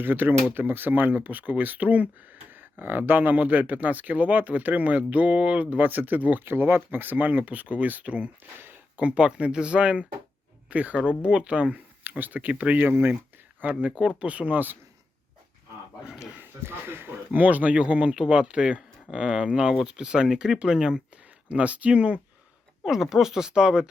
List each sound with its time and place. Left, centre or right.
0.0 s speech: right
2.5 s a sound: right
3.1 s speech: right
5.7 s speech: right
8.5 s a sound: right
9.0 s speech: right
12.8 s speech: right
13.7 s speech: right
16.4 s speech: right; by 21.0 s centre
21.5 s speech: right
22.8 s speech: centre